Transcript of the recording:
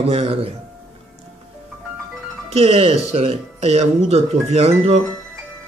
Amare. Che essere hai avuto al tuo fianco?